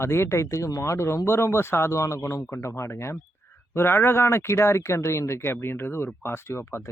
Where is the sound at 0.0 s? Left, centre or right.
Left.